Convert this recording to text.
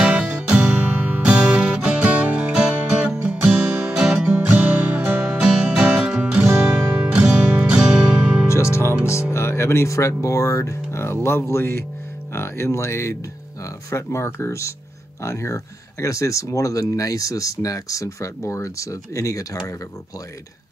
Just hums. Ebony fretboard, lovely inlaid fret markers on here. I gotta say, it's one of the nicest necks and fretboards of any guitar I've ever played.